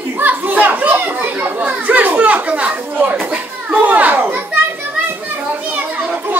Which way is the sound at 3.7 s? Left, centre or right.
Right.